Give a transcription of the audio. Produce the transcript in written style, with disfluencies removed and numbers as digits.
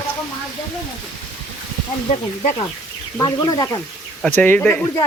দেখুন, দেখান মাছগুলো দেখান। আচ্ছা, এটা।